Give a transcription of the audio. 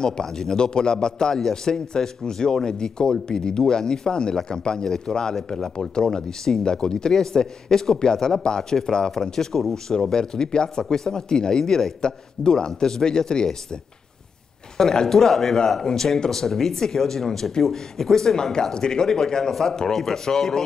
Pagina. Dopo la battaglia senza esclusione di colpi di 2 anni fa nella campagna elettorale per la poltrona di sindaco di Trieste, è scoppiata la pace fra Francesco Russo e Roberto Dipiazza questa mattina in diretta durante Sveglia Trieste. Altura aveva un centro servizi che oggi non c'è più e questo è mancato. Ti ricordi qualche anno fa? Professor